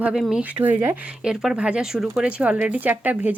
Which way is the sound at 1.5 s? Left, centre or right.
Right.